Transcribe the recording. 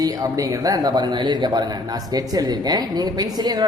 அப்படிங்கிறத இந்த பாருங்க, நான் எழுதியிருக்கேன் பாருங்க. நான் ஸ்கெட்ச் எழுதியிருக்கேன். நீங்கள் பென்சிலே.